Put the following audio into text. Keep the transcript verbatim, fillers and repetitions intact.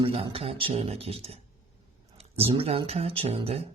Zümrüt Anka çağına girdi. Zümrüt Anka çağında.